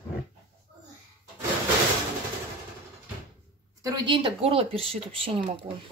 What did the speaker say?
Второй день так горло першит, вообще не могу.